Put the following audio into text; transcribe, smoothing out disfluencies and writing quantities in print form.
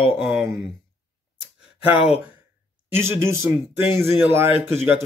How you should do some things in your life because you got the